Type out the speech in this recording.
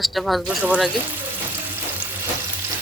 পেঁয়াজটা ভাজবো সবার আগে।